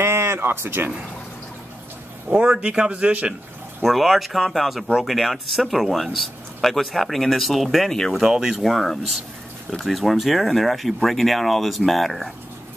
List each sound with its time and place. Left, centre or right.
0.0 s a sound: right
2.3 s a man's voice: centre
3.8 s speech: centre